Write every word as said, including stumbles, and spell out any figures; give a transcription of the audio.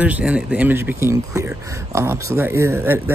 And the image became clear. Uh, so that is that, that.